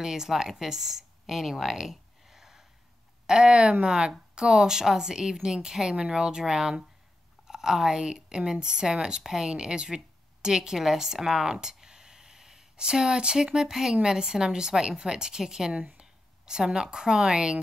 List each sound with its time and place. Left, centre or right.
0.0 s speech: centre
3.3 s a woman's voice: right
9.5 s speech: right
15.7 s a woman's voice: right